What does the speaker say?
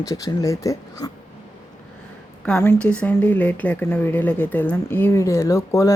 సెక్షన్లో అయితే కామెంట్ చేసేయండి. లేట్ లేకుండా వీడియోలోకి అయితే వెళ్దాం. ఈ వీడియోలో కోలార్.